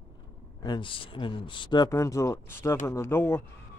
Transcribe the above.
And step in the door.